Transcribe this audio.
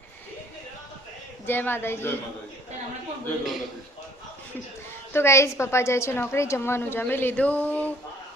જય માતાજી. તો ગાઈઝ, પપ્પા જાય છે નોકરી, જમવાનું જમી લીધું.